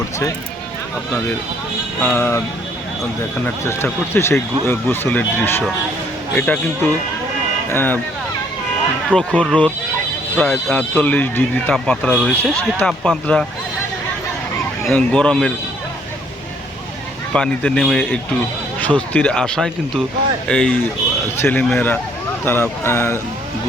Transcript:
করছে। আপনাদের দেখানোর চেষ্টা করছে সেই গোসলের দৃশ্য। এটা কিন্তু প্রখর রোদ, প্রায় 40 ডিগ্রি তাপমাত্রা রয়েছে। সেই তাপমাত্রা গরমের পানিতে নেমে একটু স্বস্তির আশায় কিন্তু এই ছেলেমেয়েরা তারা।